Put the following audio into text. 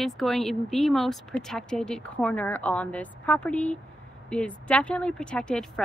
It is going in the most protected corner on this property. It is definitely protected from